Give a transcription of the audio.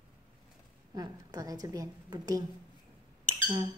躲在这边不定。